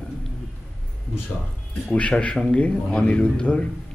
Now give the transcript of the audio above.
উষার সঙ্গে অনিরুদ্ধর।